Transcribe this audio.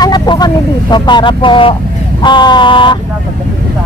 Na po kami dito para po.